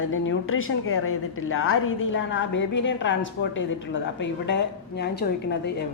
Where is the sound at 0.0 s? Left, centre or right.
Left.